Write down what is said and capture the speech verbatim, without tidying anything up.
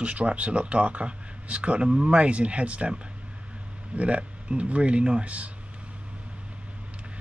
Stripes a lot darker. It's got an amazing head stamp. Look at that, really nice.